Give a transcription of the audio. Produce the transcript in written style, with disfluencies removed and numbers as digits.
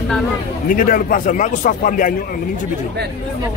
Ñu ngi dellu parcelle, maa ngi Oustaz Pam Ndiaye ñu ànd, mu ngi ci biti.